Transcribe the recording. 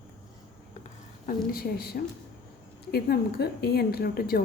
അതിന് ശേഷം ഇത് നമുക്ക് ഈ എൻഡിലോട്ട് ജോയിൻ.